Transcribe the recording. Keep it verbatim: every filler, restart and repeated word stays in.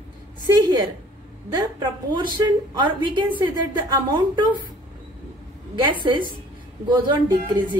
See here, the proportion, or we can say that the amount of gases goes on decreasing.